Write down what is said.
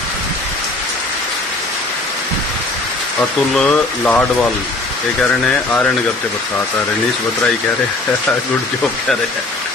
अतुल लाडवाल ये कह रहे हैं आर्यनगर से बरसात है। रनीश बत्रा ही कह रहे हैं गुड जॉब कह रहे हैं।